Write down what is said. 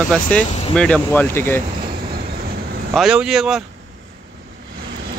पैसे medium quality के। आ जाओ जी एक बार।